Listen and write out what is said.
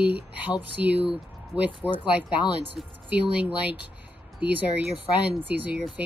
Helps you with work-life balance, with feeling like these are your friends, these are your family.